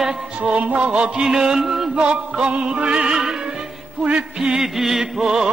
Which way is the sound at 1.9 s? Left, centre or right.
Right.